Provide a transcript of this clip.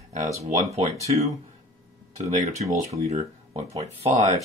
as 1.2 to the negative 2 moles per liter, 1.5